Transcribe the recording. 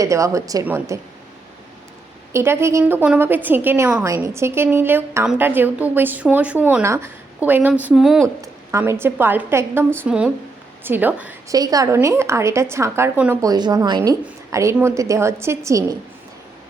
দেওয়া হচ্ছে এর মধ্যে। এটাকে কিন্তু কোনোভাবে ছেঁকে নেওয়া হয়নি। ছেঁকে নিলেও আমটা যেহেতু বেশ শুঁয়ো শুঁয়ো না, খুব একদম স্মুথ, আমের যে পাল্পটা একদম স্মুথ ছিল, সেই কারণে আর এটা ছাঁকার কোনো প্রয়োজন হয়নি। আর এর মধ্যে দেওয়া হচ্ছে চিনি।